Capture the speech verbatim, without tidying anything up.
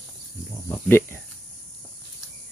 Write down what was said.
Mapdi.